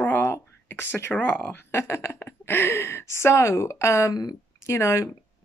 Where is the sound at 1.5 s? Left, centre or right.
Left.